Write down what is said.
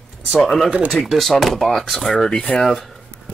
So I'm not going to take this out of the box. I already have.